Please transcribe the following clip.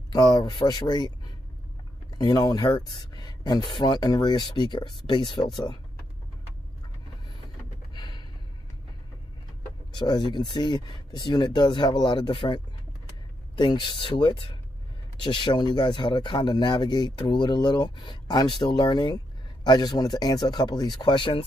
Refresh rate, you know, in hertz, and front and rear speakers, bass filter. So as you can see, this unit does have a lot of different things to it. Just showing you guys how to kind of navigate through it a little. I'm still learning. I just wanted to answer a couple of these questions.